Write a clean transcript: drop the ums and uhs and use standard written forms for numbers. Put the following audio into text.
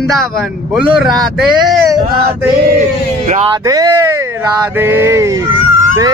वृंदावन। बोलो राधे राधे राधे राधे।